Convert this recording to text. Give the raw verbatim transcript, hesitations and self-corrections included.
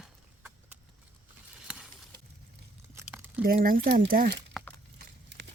แดงหลังซ้ำจ้า